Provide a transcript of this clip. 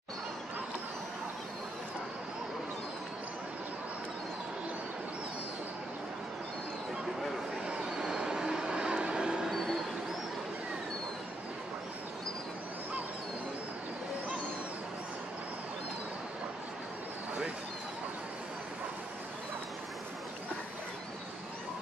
(no speech)